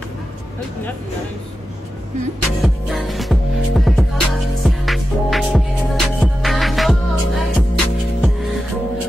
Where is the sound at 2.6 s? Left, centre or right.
Centre.